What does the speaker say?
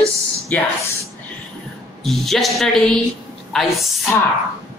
Yes. Yesterday I saw.